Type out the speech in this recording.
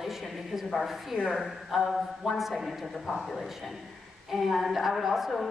Because of our fear of one segment of the population. And I would also